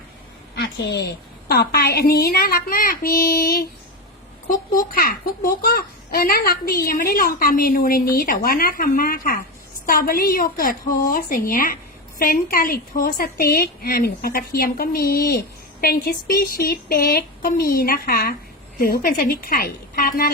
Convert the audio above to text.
โอเค ต่อไปอันนี้น่ารักมากมี cookbook ค่ะ cookbook ก็เออน่ารักดียังไม่ได้ลองตามเมนูในนี้ แต่ว่าน่าทำมากค่ะ strawberry yogurt toast อย่างเงี้ย French garlic toast stick มีขนมปังกระเทียมก็มี เป็น crispy cheese bake ก็มีนะคะ หรือเป็นแซนด์วิชไข่ภาพน่า